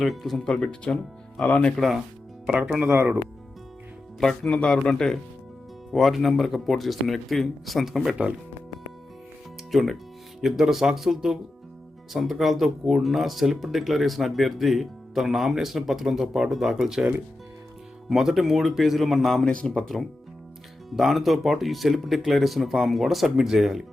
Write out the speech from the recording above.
వ్యక్తుల సంతకాలు పెట్టించాను. అలానే ఇక్కడ ప్రకటనదారుడు అంటే వార్డు నెంబర్కి పోటీ చేస్తున్న వ్యక్తి సంతకం పెట్టాలి. చూడండి, ఇద్దరు సాక్షులతో సంతకాలతో కూడిన సెల్ఫ్ డిక్లరేషన్ అభ్యర్థి తన నామినేషన్ పత్రంతో పాటు దాఖలు చేయాలి. మొదటి 3 పేజీలు మన నామినేషన్ పత్రం, దానితో పాటు ఈ self declaration form కూడా సబ్మిట్ చేయాలి.